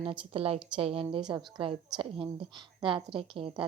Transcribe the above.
నచ్చితే లైక్ చేయండి, సబ్స్క్రైబ్ చేయండి. ధాత్రి కేదార్.